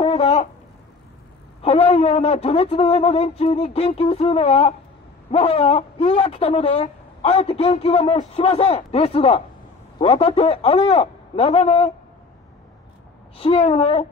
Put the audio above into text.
方が早いような序列の上の連中に言及するのはもはや言い飽きたので、あえて言及はもうしません。ですが、若手あるいは長年支援を